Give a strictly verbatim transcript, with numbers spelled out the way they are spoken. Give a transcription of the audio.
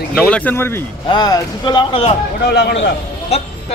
Double action মারবি? হ্যাঁ, দুটো লাগানো দাও, ওটাও লাগানো দাও।